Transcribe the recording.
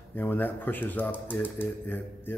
And when that pushes up, it